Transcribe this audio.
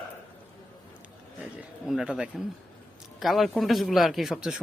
এই যে ওড়নাটা দেখেন, কালার কন্ট্রাস্টগুলো আর কি সবচেয়ে।